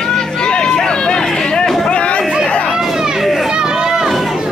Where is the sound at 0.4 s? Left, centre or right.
Left.